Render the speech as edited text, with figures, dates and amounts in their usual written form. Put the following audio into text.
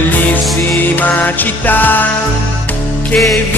Bellissima città che.